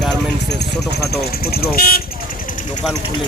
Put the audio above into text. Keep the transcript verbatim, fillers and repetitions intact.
গার্মেন্টসের ছোটোখাটো ক্ষুদ্র দোকান খুলে।